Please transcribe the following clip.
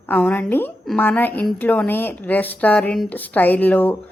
అవునండి, మన ఇంట్లోనే రెస్టారెంట్ స్టైల్లో.